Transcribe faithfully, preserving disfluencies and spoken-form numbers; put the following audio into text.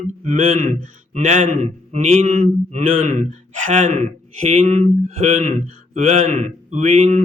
mün, nen, nin, nün, hen, hin, hün, ven, vin.